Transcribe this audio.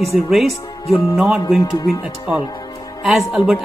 Is a race you're not going to win at all. As Albert